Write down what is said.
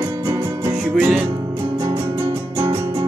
She breathe in.